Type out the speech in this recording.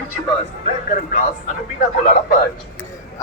Bus, black currant blast અને પીના colada પંચ.